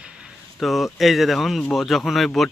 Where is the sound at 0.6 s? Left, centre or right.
Centre.